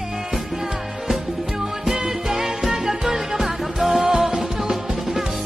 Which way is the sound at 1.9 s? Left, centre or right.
Centre.